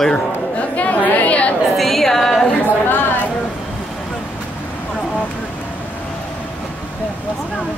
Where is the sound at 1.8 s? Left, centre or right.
Centre.